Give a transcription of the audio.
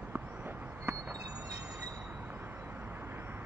(no speech)